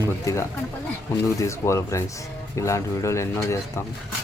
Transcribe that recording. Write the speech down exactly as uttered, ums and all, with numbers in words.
కొద్దిగా ముందుకు తీసుకోవాలి ఫ్రెండ్స్. ఇలాంటి వీడియోలు ఎన్నో చేస్తాం.